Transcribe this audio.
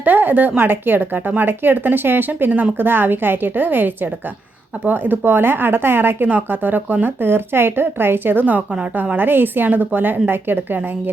എന്നിട്ട് ഇത് മടക്കിയെടുക്കാം കേട്ടോ. മടക്കിയെടുത്തതിന് ശേഷം പിന്നെ നമുക്കിത് ആവി കയറ്റിയിട്ട് വേവിച്ചെടുക്കാം. അപ്പോൾ ഇതുപോലെ അട തയ്യാറാക്കി നോക്കാത്തവരൊക്കെ ഒന്ന് തീർച്ചയായിട്ട് ട്രൈ ചെയ്ത് നോക്കണം കേട്ടോ. വളരെ ഈസിയാണ് ഇതുപോലെ ഉണ്ടാക്കിയെടുക്കുകയാണെങ്കിൽ.